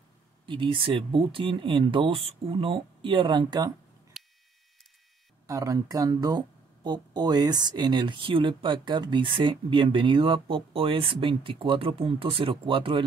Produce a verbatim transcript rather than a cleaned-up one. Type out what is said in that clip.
Y dice booting en dos, uno y arranca. Arrancando Pop O S en el Hewlett Packard, dice bienvenido a Pop O S veinticuatro punto cero cuatro.